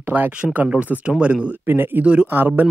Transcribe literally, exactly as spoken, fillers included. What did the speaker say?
Traction control സിസ്റ്റവും വരുന്നത്. പിന്നെ ഇതൊരു അർബൻ.